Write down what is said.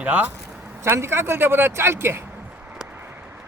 잔디 깎을 때보다 짧게.